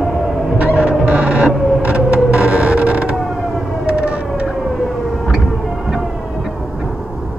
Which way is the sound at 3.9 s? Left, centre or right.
Right.